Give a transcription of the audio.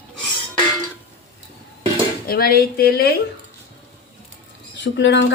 এবার এই তেলেই শুকনো লঙ্কা।